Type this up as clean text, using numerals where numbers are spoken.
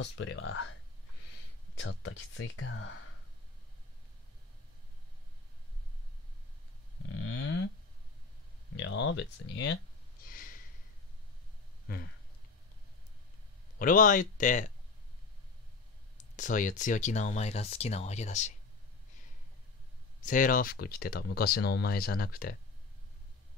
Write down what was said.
スプレは、ちょっときついか。うん？いや、別に。うん。俺は言って、そういう強気なお前が好きなわけだし。セーラー服着てた昔のお前じゃなくて、